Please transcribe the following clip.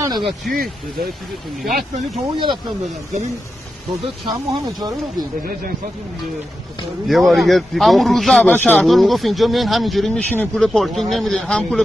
و چی؟ 10 میلیون تومان گرفتم دادم. زمین تازه چند ماه هم اجاره دادیم. یه بار دیگه. همون روز اول شهردار می‌گفت اینجا میاین همینجوری می‌شینین، پول پارکینگ نمی‌دین، هم پول.